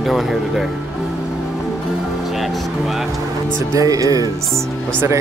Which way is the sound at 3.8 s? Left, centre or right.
Right.